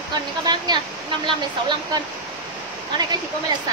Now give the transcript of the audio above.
Cân nha các bác nha, 55 đến 65 cân. Mã này các chị comment là.